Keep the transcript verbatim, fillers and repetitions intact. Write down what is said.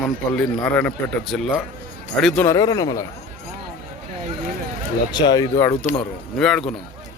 మన్పల్లి, నారాయణపేట జిల్లా. అడుగుతున్నారు ఎవరన్నా మళ్ళా? లక్ష ఐదు అడుగుతున్నారు. నువ్వే అడుగున్నావు?